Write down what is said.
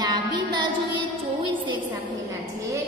ડાબી બાજુએ 24 એક્સ આપેલા છે.